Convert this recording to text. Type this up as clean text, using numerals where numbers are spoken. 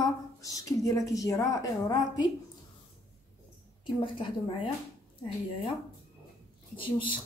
الشكل ديالها كيجي رائع وراقي كما كتلاحظوا معايا. ها هي كتجي.